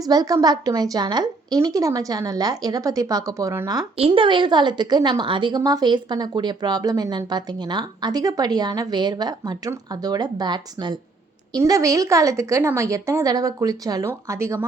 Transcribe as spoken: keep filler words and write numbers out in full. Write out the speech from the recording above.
Welcome back to my channel. இன்றைக்கி நம்ம சேனலில் எதை பற்றி பார்க்க போகிறோன்னா, இந்த வெயில் காலத்துக்கு நம்ம அதிகமாக ஃபேஸ் பண்ணக்கூடிய ப்ராப்ளம் என்னன்னு பார்த்தீங்கன்னா, அதிகப்படியான வேர்வை மற்றும் அதோட பேட் ஸ்மெல். இந்த வெயில் காலத்துக்கு நம்ம எத்தனை தடவை குளித்தாலும் அதிகமாக.